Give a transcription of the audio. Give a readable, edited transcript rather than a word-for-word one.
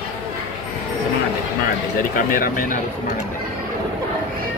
Semangat deh, semangat deh. Jadi kameramen harus semangat deh.